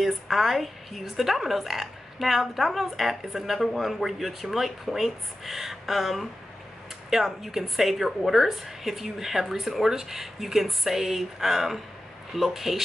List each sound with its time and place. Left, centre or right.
0.0 s a woman's voice: centre